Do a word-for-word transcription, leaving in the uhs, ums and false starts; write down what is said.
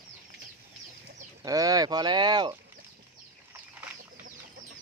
เฮ้ย พอแล้ว